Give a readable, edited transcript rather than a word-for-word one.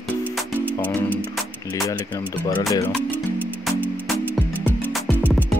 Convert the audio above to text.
Found लिया, लेकिन अब दोबारा ले रहा हूँ।